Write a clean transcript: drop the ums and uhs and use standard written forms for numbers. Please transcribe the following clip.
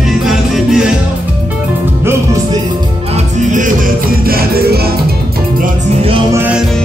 Ìta ti bí ẹ lókùn sí àti ilé rẹ̀ ti jáde wá rántí ọmọ ẹni.